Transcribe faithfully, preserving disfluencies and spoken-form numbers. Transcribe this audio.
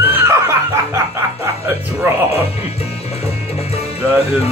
That's wrong. That is.